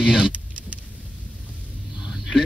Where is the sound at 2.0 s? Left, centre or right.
Centre.